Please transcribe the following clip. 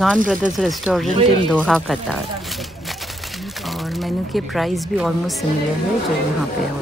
Brothers restaurant in Doha, Qatar. और मेनू के price भी ऑलमोस्ट सिमिलर है जो यहाँ पे।